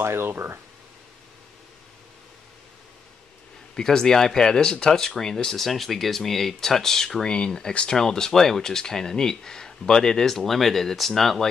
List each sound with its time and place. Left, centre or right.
0.0 s speech: right
3.7 s speech: centre